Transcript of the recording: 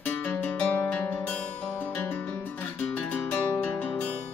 (no speech)